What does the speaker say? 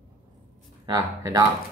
Rồi thì đó.